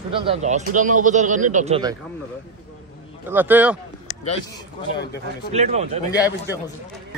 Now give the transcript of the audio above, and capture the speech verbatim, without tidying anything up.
Hospital जान्छ, हस्पिटलमा उपचार गर्ने डक्टर दाइ। ल त्यही हो गाइस, प्लेटमा हुन्छ। आएपछि देखाउँछु।